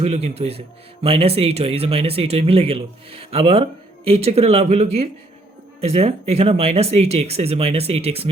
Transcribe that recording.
হইলো কিন্তু এই যে -8 হয়, এই যে -8 হয় মিলে গেল। আবার এইটা করে লাভ হইলো কি, এই যে এখানে -8x, এই যে -8x।